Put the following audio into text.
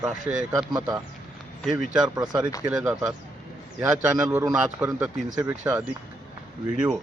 राष्ट्रीय एकात्मता हे विचार प्रसारित केले जातात. ह्या चॅनलवरून आजपर्यंत 300पेक्षा अधिक व्हिडिओ.